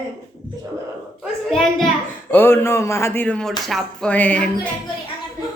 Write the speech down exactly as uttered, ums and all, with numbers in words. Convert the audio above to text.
ও no, মাহাদির মোট সাত পয়েন্ট।